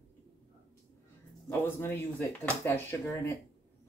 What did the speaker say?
I was going to use it because it has sugar in it.